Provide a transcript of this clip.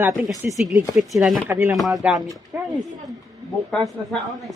Natin kasi sigligpit sila ng kanilang mga gamit, guys. Bukas na sa.